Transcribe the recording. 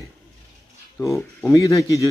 तो उम्मीद है कि जो।